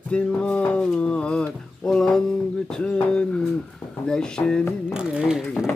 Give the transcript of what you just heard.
Var olan bütün neşeni.